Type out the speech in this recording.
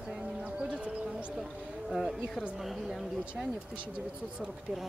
Состоянии находятся, потому что их разбомбили англичане в 1941.